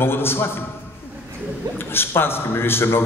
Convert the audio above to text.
Mogu da shvatim. Španski mi više mnogo.